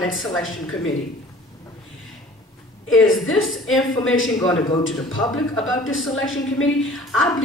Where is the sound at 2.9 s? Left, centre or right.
Left.